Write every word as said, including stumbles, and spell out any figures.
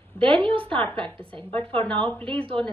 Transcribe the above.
Then you start practicing. But for now, please don't.